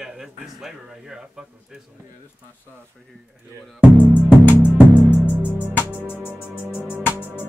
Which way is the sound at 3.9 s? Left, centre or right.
Left.